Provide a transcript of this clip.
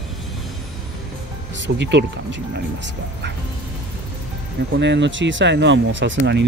そぎ取る感じになりますが、この辺の小さいのはもうさすがに。